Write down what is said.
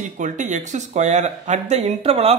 Equal to x square at the interval of.